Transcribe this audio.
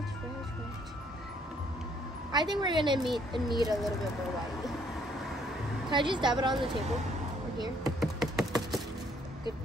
I think we're gonna need a little bit more white. Can I just dab it on the table? Right here? Good.